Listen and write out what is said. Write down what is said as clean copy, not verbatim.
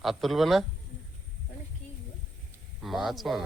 আর তুলবে না? মাছ মানে।